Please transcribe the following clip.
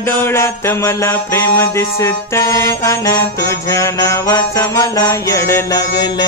डोळ्यात मला प्रेम दिसतंय अन तुझ्या नावाचा मला येड लागलंय.